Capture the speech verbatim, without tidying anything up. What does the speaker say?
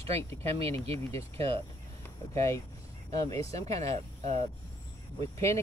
Strength to come in and give you this cup. Okay, um, it's some kind of uh, with Pentacles.